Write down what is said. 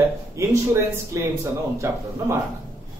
Insurance claims ಅನ್ನೋ ಒಂದು chapter ನ ಮಾಡೋಣ.